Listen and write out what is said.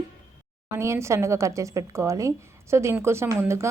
Onions సన్నగా cut చేసి పెట్టుకోవాలి. సో దీనికోసం ముందుగా